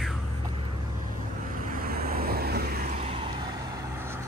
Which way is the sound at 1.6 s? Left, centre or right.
Right.